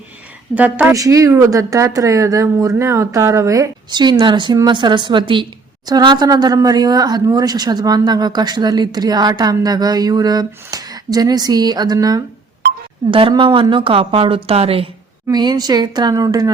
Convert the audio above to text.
ಶ್ರೀ ಗುರು ದತ್ತಾತ್ರೇಯದ ಮೂರನೇ ಅವತಾರವೇ ಶ್ರೀ ನರಸಿಂಹ ಸರಸ್ವತಿ. ಸನಾತನ ಧರ್ಮ ರೀ 13ನೇ ಶತಮಾನದಾಗ ಕಷ್ಟದಲ್ಲಿ ಇತ್ರಿ. ಆ ಟೈಮ್ದಾಗ ಇವ್ರು ಜನಿಸಿ ಅದನ್ನ ಧರ್ಮವನ್ನು ಕಾಪಾಡುತ್ತಾರೆ. ಮೇನ್ ಕ್ಷೇತ್ರ ನೋಡ್ರಿ.